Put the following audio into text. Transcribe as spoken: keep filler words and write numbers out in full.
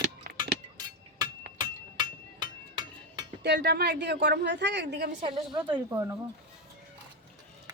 তেলটা আমার একদিকে গরম হয়ে থাকে, একদিকে আমি স্যান্ডউইচগুলো তৈরি করে নেবো।